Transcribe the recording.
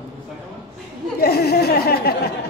The second one?